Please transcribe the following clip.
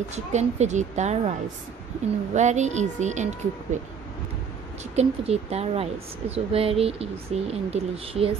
Chicken fajita rice in very easy and quick way. Chicken fajita rice is very easy and delicious.